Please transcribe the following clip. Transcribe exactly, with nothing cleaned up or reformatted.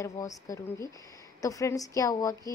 Wash करूँगी। तो friends क्या हुआ कि।